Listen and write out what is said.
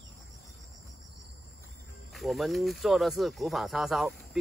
我们做的是古法叉烧。